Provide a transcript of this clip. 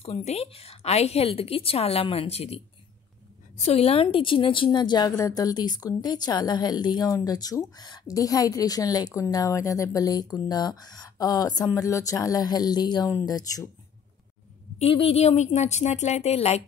తీసుకుంటే ఐ హెల్త్కి చాలా మంచిది. సో ఇలాంటి చిన్న చిన్న జాగ్రత్తలు తీసుకుంటే చాలా హెల్తీగా ఉండొచ్చు. డిహైడ్రేషన్ లేకుండా, వడదెబ్బ లేకుండా సమ్మర్లో చాలా హెల్తీగా ఉండొచ్చు. ఈ వీడియో మీకు నచ్చినట్లయితే లైక్.